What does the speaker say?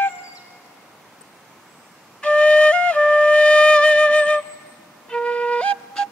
(no speech)